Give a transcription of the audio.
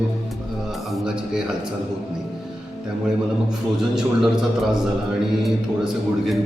अंगाची काही हालचाल होत नाही. त्यामुळे मला मग फ्रोझन शोल्डरचा त्रास झाला आणि थोडंसं गुडघे.